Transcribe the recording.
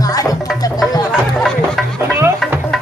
ஆடு மூட்டை.